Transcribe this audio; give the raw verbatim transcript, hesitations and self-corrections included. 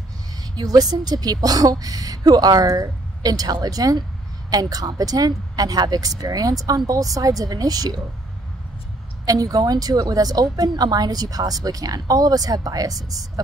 You listen to people who are intelligent and competent and have experience on both sides of an issue. And you go into it with as open a mind as you possibly can. All of us have biases.